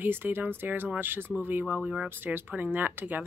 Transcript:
He stayed downstairs and watched his movie while we were upstairs putting that together.